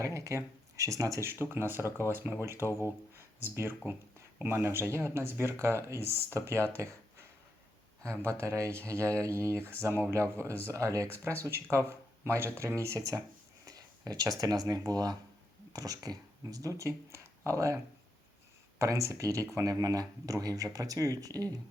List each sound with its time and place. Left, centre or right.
0.0 s speech: right
1.3 s speech: right
2.6 s speech: left
3.2 s speech: right
13.7 s speech: right
18.8 s speech: right